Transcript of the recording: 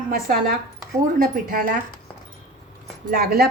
मसाला पूर्ण पिठाला लागला.